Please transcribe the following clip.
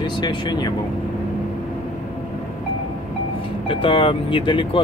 Здесь я еще не был. Это недалеко.